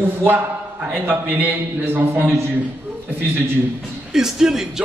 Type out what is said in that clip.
Pouvoir à être appelés les enfants de Dieu, les fils de Dieu. It's still in John.